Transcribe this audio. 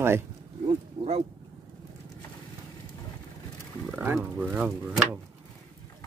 Ay. Yun, uraw. Buraw, buraw, buraw.